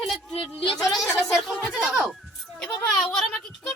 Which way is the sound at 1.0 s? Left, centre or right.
Centre.